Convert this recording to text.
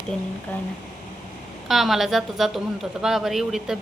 त्यांनी काय नाही, कामाला जातो जातो म्हणतो होता. बघा बरं, एवढी तब्येत.